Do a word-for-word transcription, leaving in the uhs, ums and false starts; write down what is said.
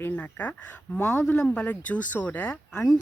அப்படின்னாக்கா மாதுளம்பழ ஜூஸோட அஞ்சு.